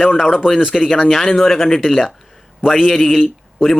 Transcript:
കൊണ്ട് അവിടെ പോയി നിസ്കരിക്കണം. ഞാൻ ഇന്നുവരെ കണ്ടിട്ടില്ല വഴിയരികിൽ ഒരു.